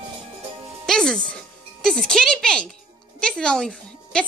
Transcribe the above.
This is Kitty Bink. This is only. This.